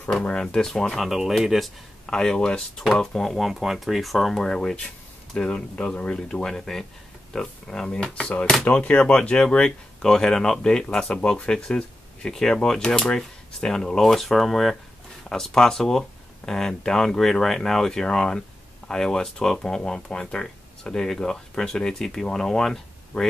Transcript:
Firmware, and this one on the latest iOS 12.1.3 firmware, which doesn't really do anything. I mean, so if you don't care about jailbreak, go ahead and update. Lots of bug fixes. If you care about jailbreak, stay on the lowest firmware as possible and downgrade right now if you're on iOS 12.1.3. So there you go. Prince with ATP 101.